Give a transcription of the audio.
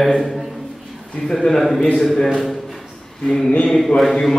Τίθεται να τιμήσετε την μνήμη του Αγίου.